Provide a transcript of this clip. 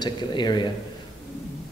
Particular area.